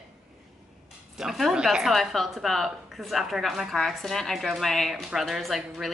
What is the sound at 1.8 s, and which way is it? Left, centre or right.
A woman's voice, centre.